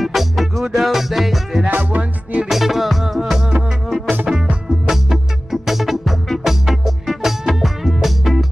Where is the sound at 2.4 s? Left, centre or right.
Centre.